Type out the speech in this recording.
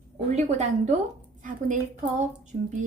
올리고당도 4분의 1컵 준비.